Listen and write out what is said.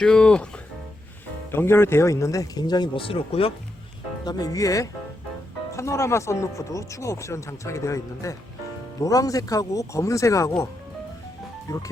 쭉 연결되어 있는데 굉장히 멋스럽고요. 그 다음에 위에 파노라마 선루프도 추가 옵션 장착이 되어 있는데 노란색하고 검은색하고 이렇게.